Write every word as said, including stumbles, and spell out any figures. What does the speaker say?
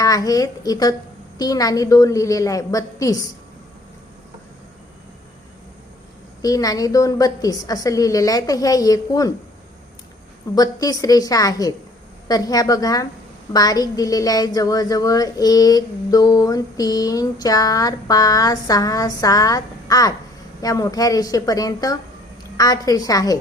आहेत. इथं तीन आणि दोन लिहिलेलं आहे, बत्तीस. तीन आणि दोन बत्तीस असं लिहिलेलं आहे. तर ह्या एकूण बत्तीस रेषा आहेत. तर ह्या बघा, बारीक दिलेल्या आहेत. जवळजवळ एक, दोन, तीन, चार, पाच, सहा, सात, आठ, या मोठ्या रेषेपर्यंत आठ रेषा आहेत.